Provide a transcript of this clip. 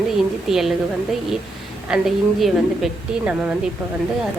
இஞ்சி தீயலுக்கு வந்து அந்த இஞ்சியை வந்து வெட்டி நம்ம வந்து இப்போ வந்து அதை.